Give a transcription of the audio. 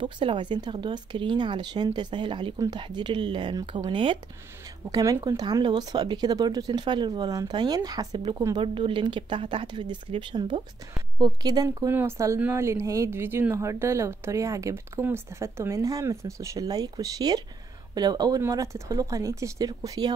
Box لو عايزين تاخدوها screen علشان تسهل عليكم تحضير المكونات. وكمان كنت عامله وصفه قبل كده برضو تنفع للفالنتين، هسيب لكم برضو ال link بتاعها تحت في ال description box. وبكده نكون وصلنا لنهاية فيديو النهارده. لو الطريقة عجبتكم واستفدتوا منها ما تنسوش ال like وال share، ولو أول مرة تدخلوا قناتي اشتركوا فيها.